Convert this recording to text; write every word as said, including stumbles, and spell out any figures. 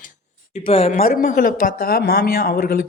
இப்போ மருமகளை பார்த்தா மாமியா அவர்களுக்கு.